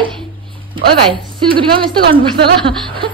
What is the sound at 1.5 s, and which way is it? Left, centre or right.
Speech, centre.